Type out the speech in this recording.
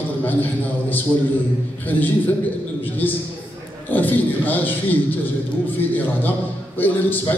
معنا حنا ولا سواء اللي خارجي، فهم بان المجلس فيه نقاش، فيه تجاذب، فيه اراده، والا دوك 7.